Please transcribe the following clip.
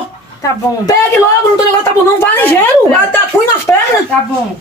Tá bom. Pegue logo, não tem negócio, tá bom não. Vá ligeiro. Vai dar cunha nas pernas. Tá bom.